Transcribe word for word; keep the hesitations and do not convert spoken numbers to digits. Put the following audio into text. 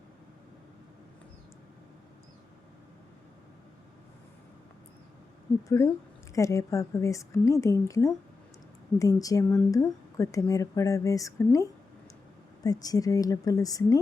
ఇప్పుడు కరివేపాకు వేసుకుని దీంట్లో దించే ముందు కొత్తిమీర కూడా వేసుకుని పచ్చి రొయ్యల పులుసుని.